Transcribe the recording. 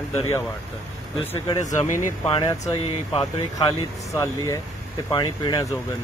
दर्या वाढतोय. दुसरीकडे जमिनीत पाण्याची पातळी खाली चालली आहे, ते पाणी पिण्याजोगं.